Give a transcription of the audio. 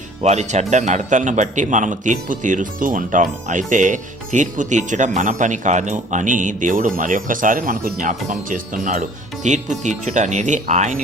వారి చెడ్డ నడతలను బట్టి మనము తీర్పు తీరుస్తూ ఉంటాము. అయితే తీర్పు తీర్చుట మన పని కాదు అని దేవుడు మరొక్కసారి మనకు జ్ఞాపకం చేస్తున్నాడు. తీర్పు తీర్చుట అనేది ఆయన